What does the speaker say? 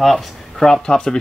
Tops, crop tops. Have you